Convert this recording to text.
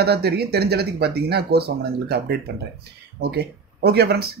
தான் தெரியும். தெரிஞ்ச அளவுக்கு பார்த்தீங்கன்னா கோர்ஸ் வாங்கினவங்களுக்கு அப்டேட் பண்ணுறேன். Okay friends.